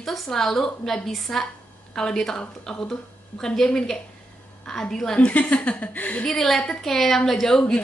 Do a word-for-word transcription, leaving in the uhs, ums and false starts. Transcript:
Itu selalu nggak bisa kalau di otak aku, aku tuh bukan Jaemin, kayak Adilan. Jadi related kayak yang nggak jauh gitu.